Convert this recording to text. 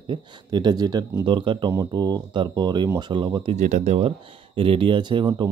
তো এটা যেটা দরকার টমেটো, তারপর এই মশলাপাতি যেটা দেওয়ার রেডি আছে। এখন।